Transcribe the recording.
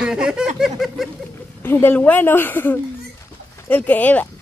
Del bueno. El que era.